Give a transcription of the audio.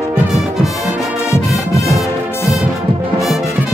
(no speech)